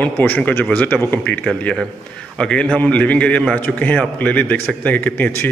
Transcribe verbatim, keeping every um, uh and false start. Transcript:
Portion का जो visit है वो कंप्लीट कर लिया है। अगेन हम लिविंग एरिया में आ चुके हैं। आप क्लियरली देख सकते हैं कि कितनी अच्छी।